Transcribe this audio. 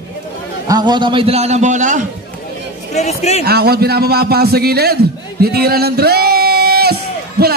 Akot ang may dala ng bola. Screen, screen. Akot binababa pa sa gilid. Titira ng tres. Wala.